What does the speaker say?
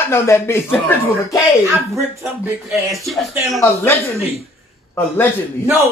On that bitch. That bitch was a cave. I bricked her big ass. She was standing on Allegedly. Allegedly. No.